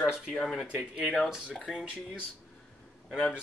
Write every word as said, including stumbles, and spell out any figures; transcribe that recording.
Recipe, I'm gonna take eight ounces of cream cheese, and I'm just